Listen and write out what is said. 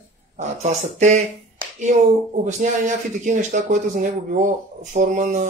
това са те. И му обяснява някакви такива неща, което за него било форма на